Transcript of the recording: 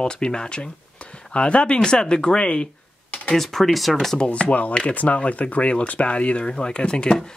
All to be matching. That being said, the gray is pretty serviceable as well. Like, it's not like the gray looks bad either. Like, I think it